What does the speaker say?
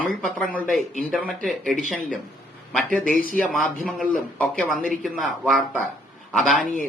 Tamil പത്രങ്ങളുടെ internet എഡിഷനിലും മറ്റ് ദേശീയ മാധ്യമങ്ങളിലും ഒക്കെ വന്നിരിക്കുന്ന വാർത്ത അദാനിയെ